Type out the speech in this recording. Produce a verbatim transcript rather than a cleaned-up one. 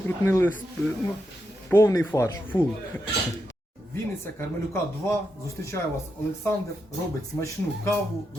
Крутнули ну, повний фарш, full. Вінниця, Кармелюка два. Зустрічає вас Олександр, робить смачну каву.